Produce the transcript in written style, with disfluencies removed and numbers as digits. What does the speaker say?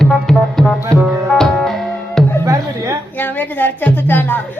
என் வீட்டுக்காரர் செத்துட்டானா?